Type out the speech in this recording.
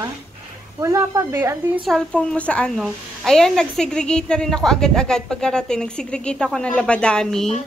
Wala pa, be. Ando yung cellphone mo sa ano. Ayan, nag-segregate na rin ako agad-agad pagkarating. Nag-segregate ako ng labadami.